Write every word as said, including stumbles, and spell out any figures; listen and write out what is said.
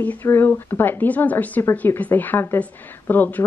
See-through, but these ones are super cute because they have this little